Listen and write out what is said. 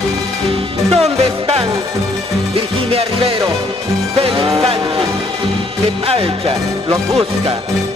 ¿Dónde están Virginia Rivero, Félix Sánchez? Palcha los busca.